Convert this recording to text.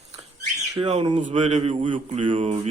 Şu yavrumuz böyle bir uyukluyor, bir